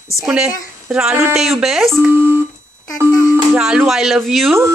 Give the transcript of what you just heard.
Spune, Ralu, te iubesc? Tata. Ralu, I love you.